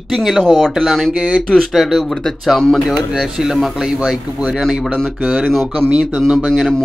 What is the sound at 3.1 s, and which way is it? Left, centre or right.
Speech, centre.